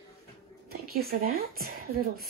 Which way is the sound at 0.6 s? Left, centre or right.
Right.